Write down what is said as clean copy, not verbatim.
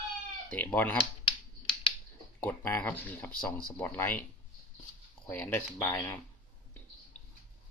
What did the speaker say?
เตะบอลครับ กดมาครับนี่ครับส่องสปอตไลท์ แขวนได้สบายนะครับ